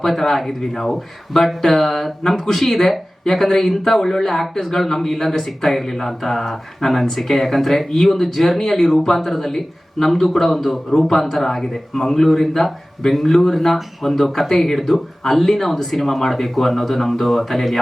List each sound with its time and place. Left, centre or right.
0.0 s speech: centre